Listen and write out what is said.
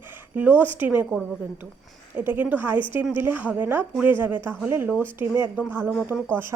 লো স্টিমে করব কিন্তু, এটা কিন্তু হাই স্টিম দিলে হবে না, পুড়ে যাবে। তাহলে লো স্টিমে একদম ভালো মতন কষা।